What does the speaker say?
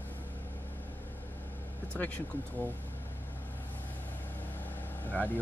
De traction control. Radio.